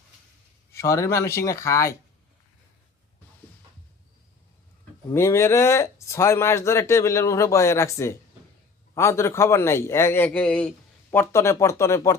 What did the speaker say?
শহরের মানুষ না খায়। মিমেরে 6 মাস ধরে টেবিলের উপরে বয়ে রাখছে, হ্যাঁ তোর খবর নাই। এক এই পর্তনে পর্তনে।